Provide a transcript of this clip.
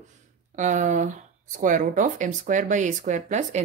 square root of m square by a square plus n.